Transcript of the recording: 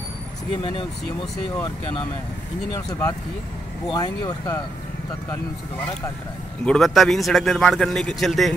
इसलिए मैंने उन CMO से और क्या नाम है इंजीनियरों से बात की है, वो आएंगे और उसका तत्कालीन उनसे दोबारा कार्य कराएंगे। गुणवत्ताविहीन सड़क निर्माण करने के चलते।